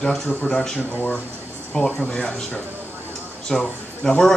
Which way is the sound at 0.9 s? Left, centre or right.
Left.